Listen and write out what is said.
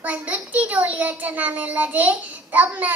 बंदूक की डोलियाँ चलाने लगे, तब मैं।